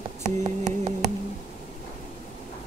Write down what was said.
Te.